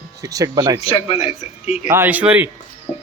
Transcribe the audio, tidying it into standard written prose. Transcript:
शिक्षक बनायचं. शिक्षक बनायचं, ठीक आहे. हा, ईश्वरी.